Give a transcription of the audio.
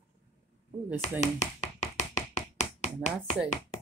Ooh, this thing, when I say.